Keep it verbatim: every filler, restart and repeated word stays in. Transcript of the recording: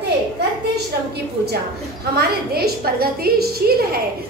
करते श्रम की पूजा। हमारे देश प्रगतिशील है।